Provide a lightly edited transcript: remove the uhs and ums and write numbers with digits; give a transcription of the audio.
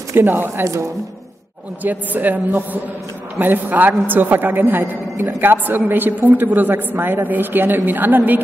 Genau, also und jetzt noch meine Fragen zur Vergangenheit. Gab es irgendwelche Punkte, wo du sagst, Mei, da wäre ich gerne irgendwie einen anderen Weg